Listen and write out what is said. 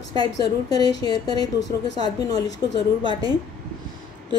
Subscribe ज़रूर करें, share करें, दूसरों के साथ भी नॉलेज को ज़रूर बांटें। तो।